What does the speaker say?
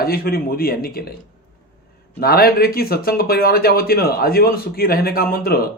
राजेश्वरी मोदी यांनी केलंय. नारायण रेखी सत्संग परिवाराच्या वतीनं आजीवन सुखी रहने का मंत्र.